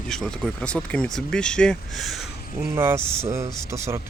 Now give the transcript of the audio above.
Підійшли до такої красотки Mitsubishi. У нас 140.